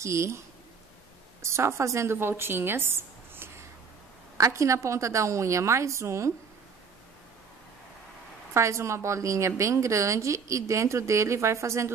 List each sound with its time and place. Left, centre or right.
0.0 s speech: right
1.4 s a woman's voice: right
4.4 s speech: right
8.5 s speech: right